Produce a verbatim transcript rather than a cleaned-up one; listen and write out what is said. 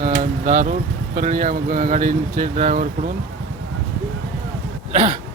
धारूर परळी या ग- गाडींचे ड्रायव्हरकडून.